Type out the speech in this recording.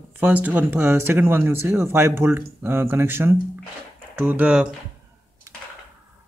First one, second one, you see a 5 volt connection to the